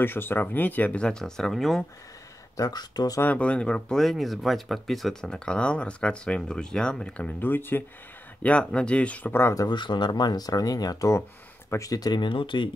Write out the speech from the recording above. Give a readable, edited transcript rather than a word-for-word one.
Еще сравнить, я обязательно сравню. Так что с вами был Ingvar Play. Не забывайте подписываться на канал, рассказать своим друзьям, рекомендуйте. Я надеюсь, что правда вышло нормальное сравнение, а то почти 3 минуты.